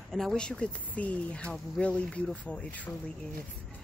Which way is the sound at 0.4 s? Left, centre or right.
Centre.